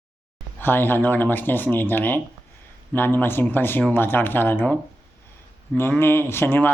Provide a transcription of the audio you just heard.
Hi, hello, ನಮಸ್ತೆ ಸ್ನೇಹಿತರೆ, ನಾನು ನಿಮ್ಮ ಸಿಂಪಲ್ ಶಿವು ಮಾತಾಡ್ತಾ ಇರೋದು. ನಿನ್ನೆ ಶನಿವಾರ.